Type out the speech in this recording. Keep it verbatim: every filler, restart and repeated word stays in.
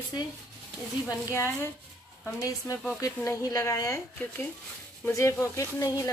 से इजी बन गया है। हमने इसमें पॉकेट नहीं लगाया है क्योंकि मुझे पॉकेट नहीं लगा।